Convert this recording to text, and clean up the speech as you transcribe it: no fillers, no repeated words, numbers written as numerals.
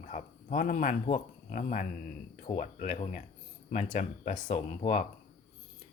ครับ เพราะน้ำมันพวกน้ำมันขวดอะไรพวกเนี้ยมันจะผสมพวก